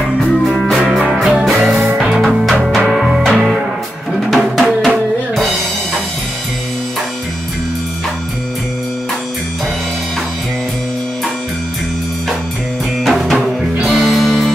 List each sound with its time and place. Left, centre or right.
0.3 s music: centre
4.1 s drum: centre
13.0 s music: centre